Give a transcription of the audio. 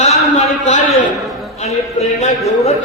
काम आणि कार्य आणि प्रेरणा घेऊनच.